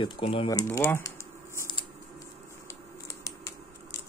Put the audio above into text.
Клетку номер 2.